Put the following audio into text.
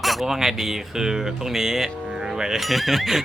จะพูดว่าไงดีคือพรุ่งนี้รวย